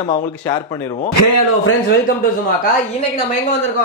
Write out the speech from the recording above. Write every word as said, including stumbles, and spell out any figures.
நம்ம அவங்களுக்கு ஷேர் பண்ணிடுவோம். Hey hello friends, welcome to Zumaka. இன்னைக்கு நம்ம எங்க வந்திருக்கோம்?